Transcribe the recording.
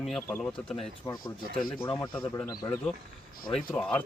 ಭೂಮಿಯ ಫಲವತ್ತತೆನ ಹೆಚ್ಚು ಮಾಡಿಕೊಳ್ಳೋ ಜೊತೆಯಲ್ಲಿ ಗುಣಮಟ್ಟದ ಬೆಳೆನ ಬೆಳೆದು ರೈತರು.